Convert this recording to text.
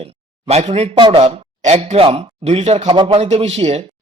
মাইক্রোনিট powder 1 গ্রাম 2 litre খাবার পানিতে মিশিয়ে।